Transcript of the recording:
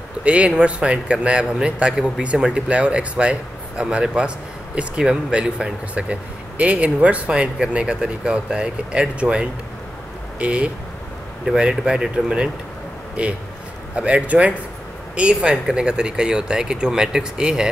तो A inverse find करना है अब हमने, ताकि वो बी से मल्टीप्लाई और एक्स वाई हमारे पास इसकी हम वैल्यू फाइंड कर सकें। A inverse find करने का तरीका होता है कि adjoint A divided by determinant A। अब adjoint A find करने का तरीका ये होता है कि जो मैट्रिक्स ए है।